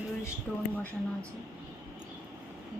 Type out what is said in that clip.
Stone বসানো আছে।